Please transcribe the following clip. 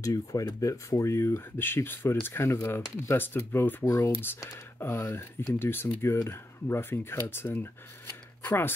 Do quite a bit for you. The sheepsfoot is kind of a best of both worlds. You can do some good roughing cuts and cross